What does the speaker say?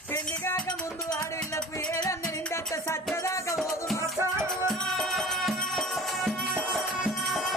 పెళ్లి కాక ముందు ఆడవిళ్ళకు ఏదన్నా నిండత్త సత్యదాకా పోదు.